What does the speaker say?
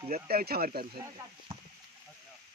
ଯେତେ ଇଚ୍ଛା ମାରିପାରିବୁ ସେତେ।